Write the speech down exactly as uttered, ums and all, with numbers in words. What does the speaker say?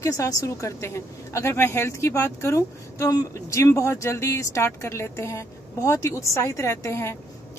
के साथ शुरू करते हैं। अगर मैं हेल्थ की बात करूं तो हम जिम बहुत जल्दी स्टार्ट कर लेते हैं, बहुत ही उत्साहित रहते हैं।